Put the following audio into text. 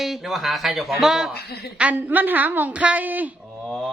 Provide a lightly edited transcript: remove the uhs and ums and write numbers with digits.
เรียกว่าหาใครเจ้าของ บ่ อันมันหาหม่องไข่ อ๋อ